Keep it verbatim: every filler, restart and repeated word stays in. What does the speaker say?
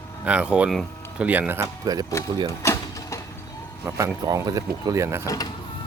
อ่าโคนทุเรียนนะครับ เพื่อจะปลูกทุเรียน มาปั้นกองเพื่อจะปลูกทุเรียนนะครับ